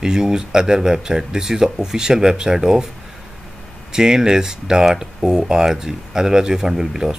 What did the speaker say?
use other website. This is the official website of chainlist.org. Otherwise your fund will be lost.